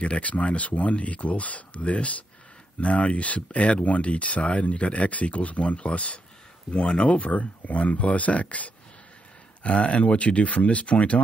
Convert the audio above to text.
Get x minus 1 equals this. Now you add 1 to each side, and you got x equals 1 plus 1 over 1 plus x. And what you do from this point on